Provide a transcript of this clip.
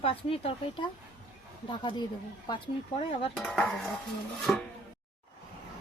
5 minute তরকারিটা ঢাকা দিয়ে দেবো। 5 মিনিট পরে আবার।